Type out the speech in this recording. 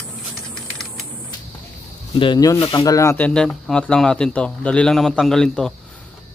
Then yun, natanggal na natin. Then angat lang natin to. Dali lang naman tanggalin to.